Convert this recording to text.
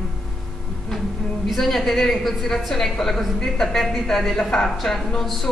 Bisogna tenere in considerazione, ecco, la cosiddetta perdita della faccia non solo.